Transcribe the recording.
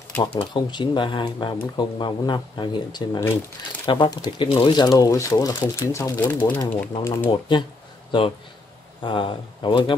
Hoặc là 0932 340 345 đang hiện trên màn hình. Các bác có thể kết nối Zalo với số là 0964 421 551 nhé. Rồi, cảm ơn các.